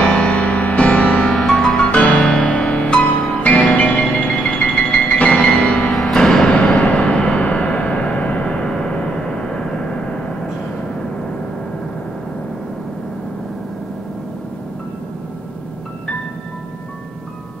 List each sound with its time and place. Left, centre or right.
0.0 s music: left
1.2 s music: centre
1.8 s music: left
5.9 s music: centre
6.8 s music: left
7.4 s a sound: left
9.5 s vehicle: centre